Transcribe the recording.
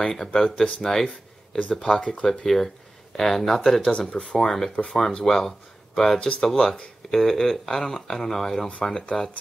About this knife is the pocket clip here, and not that it doesn't perform, it performs well, but just the look, I don't know, I don't find it that